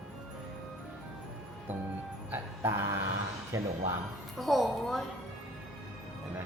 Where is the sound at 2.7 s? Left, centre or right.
Right.